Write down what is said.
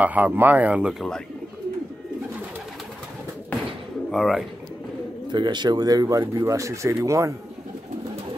Hermione looking like. All right. Figure I share with everybody, B-Rock 681.